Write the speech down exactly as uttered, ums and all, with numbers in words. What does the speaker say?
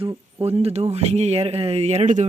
ಒಂದು ದೋಣಿಗೆ ಎರಡು ದೋಣಿ.